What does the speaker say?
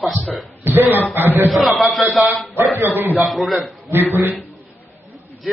Pasteur. Si on n'a pas fait ça, il y a problème.